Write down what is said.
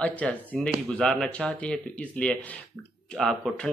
अच्छा ज़िंदगी गुजारना चाहते हैं तो इसलिए आपको ठंडा।